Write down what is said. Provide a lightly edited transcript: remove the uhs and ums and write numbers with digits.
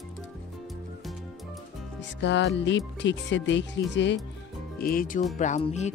इसका लीफ ठीक से देख लीजिए। ये जो ब्राह्मी।